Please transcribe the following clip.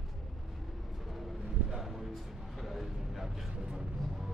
არ მოიწყება რა არ გიხდება.